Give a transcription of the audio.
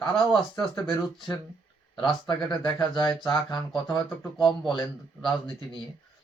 তারাও আস্তে আস্তে বেরোচ্ছেন, রাস্তাঘাটে দেখা যায়, চা খান, কথা হয়তো একটু কম বলেন রাজনীতি নিয়ে।